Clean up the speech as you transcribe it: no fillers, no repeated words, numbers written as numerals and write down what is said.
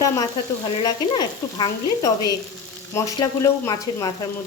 মাথা তো ভালো লাগে না, একটু ভাঙলে তবে মশলাগুলোও মাছের মাথার মধ্যে।